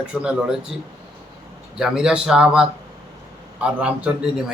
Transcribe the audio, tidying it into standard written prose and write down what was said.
ইলেকশনে লড়েছি, জামিরা শাহাবাদ আর রামচন্ডী।